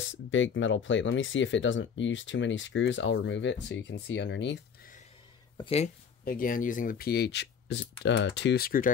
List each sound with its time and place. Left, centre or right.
0.0 s speech: left
5.6 s speech: left
6.2 s speech: left